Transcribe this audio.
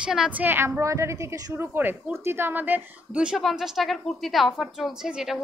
আছে এমব্রয়ডারি থেকে শুরু করে কুর্তি তো আমাদের 250 টাকার কুর্তিতে অফার চলছে, যেটা।